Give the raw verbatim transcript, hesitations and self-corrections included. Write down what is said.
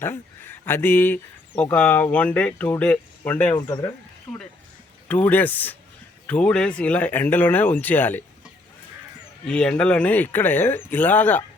అది ఒక one day two day one day ఉంటుందిరా two days two days ఇలా ఎండలోనే ఉంచేయాలి. ఈ ఎండలోనే ఇక్కడే ఇలాగా.